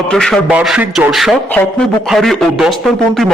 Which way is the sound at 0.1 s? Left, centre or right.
Centre.